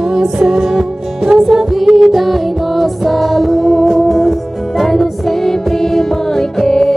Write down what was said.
Nossa vida e nossa luz, dai-nos sempre, Mãe.